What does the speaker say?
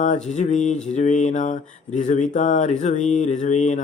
झिजवी झिजवेना, रिझविता Rizvi रिझवेना.